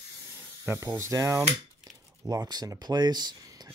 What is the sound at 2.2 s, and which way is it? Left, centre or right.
Speech, right.